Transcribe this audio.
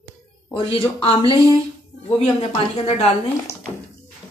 और ये जो आंवले हैं वो भी हमने पानी के अंदर डालने हैं।